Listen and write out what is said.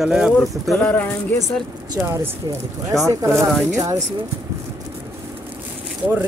और कलर आएंगे सर 4 इसके बाद, देखो ऐसे कलर आएंगे 4 इसमें। और।